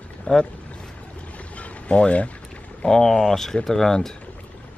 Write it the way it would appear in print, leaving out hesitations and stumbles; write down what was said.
Hup. Mooi hè? Oh, schitterend.